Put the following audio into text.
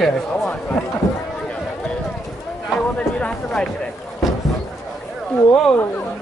Okay, well then you don't have to ride today. Whoa.